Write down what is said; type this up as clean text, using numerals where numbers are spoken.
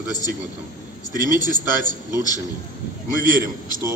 Достигнутом. Стремитесь стать лучшими. Мы верим, что